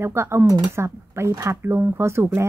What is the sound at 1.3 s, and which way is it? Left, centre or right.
Speech, right.